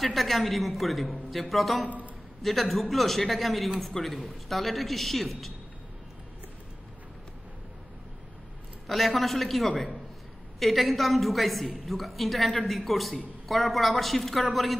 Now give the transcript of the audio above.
ফার্স্টেরটাকে আমি রিমুভ করে দিব, যে প্রথম যেটা ঢুকলো সেটাকে আমি রিমুভ করে দিব। তাহলে এটা কি শিফট। তাহলে এখন আসলে কি হবে, এটা কিন্তু আমি ঢুকাইছি, এন্টার দিক করছি, করার পর আবার শিফট করার পরে কিন্তু।